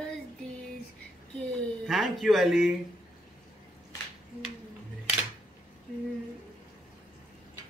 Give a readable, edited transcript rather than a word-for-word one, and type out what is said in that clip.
This cake. Thank you, Ali.